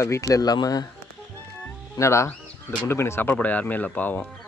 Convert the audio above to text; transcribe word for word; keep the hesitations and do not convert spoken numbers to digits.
வீட்டில் இல்லாமல் என்னடா இந்த குண்டு பையனுக்கு சாப்பாடு போட யாருமே இல்லை பாவம்.